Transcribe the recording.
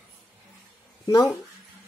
Now